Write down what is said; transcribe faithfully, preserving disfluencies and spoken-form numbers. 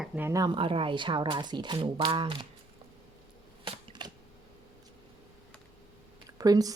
ากแนะนำอะไรชาวราศีธนูบ้าง Prince.